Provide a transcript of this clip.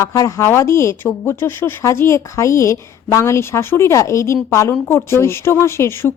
পাখার হাওয়া দিয়ে চব্যচস্য সাজিয়ে খাইয়ে বাঙালি শাশুড়িরা এই দিন পালন করছে জ্যৈষ্ঠ মাসের।